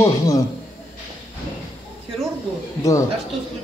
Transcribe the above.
Можно? Хирургу? Да. А что случилось?